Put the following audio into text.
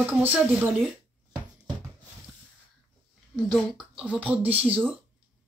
On va commencer à déballer. Donc, on va prendre des ciseaux.